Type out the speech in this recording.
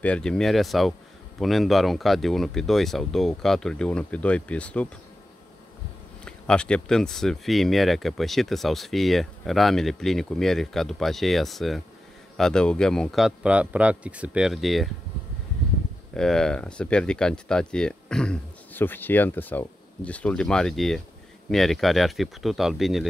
Pierdem mierea sau punând doar un cat de 1 pe 2 sau două caturi de 1 pe 2 pe stup, așteptând să fie mierea căpășită sau să fie ramele pline cu miere, ca după aceea să adăugăm un cat, practic se pierde cantitate suficientă sau destul de mare de miere care ar fi putut albinele.